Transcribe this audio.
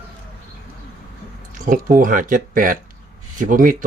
ของปู578สิบ่มี